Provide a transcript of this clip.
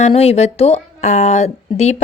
ನಾನು ಇವತ್ತು ದೀಪ.